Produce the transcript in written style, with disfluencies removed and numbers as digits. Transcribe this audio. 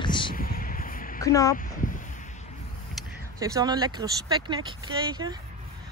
Knap. Ze heeft al een lekkere speknek gekregen.